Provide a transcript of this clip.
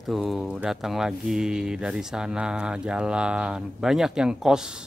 Tuh datang lagi dari sana jalan. Banyak yang kos.